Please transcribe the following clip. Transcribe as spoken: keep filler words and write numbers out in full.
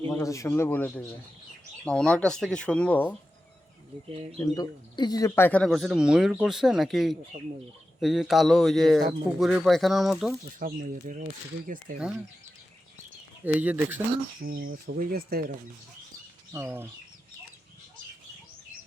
ওনার কাছে শুনলে বলে দেবে। না, ওনার কাছ থেকে শুনবো। কিন্তু এই যে যে পায়খানা করছে, এটা ময়ূর করছে নাকি সব ময়ূর। এই যে কালো, ওই যে কুকুরের পায়খানার মতো? সব ময়ূরের, ও শুকিয়ে গেছে তাই। হ্যাঁ, এই যে দেখছেন না? হুম, ও শুকিয়ে গেছে তাই এরকম। ও।